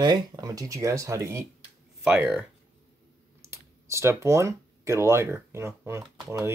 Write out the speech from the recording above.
Today, I'm going to teach you guys how to eat fire. Step one, get a lighter. You know, one of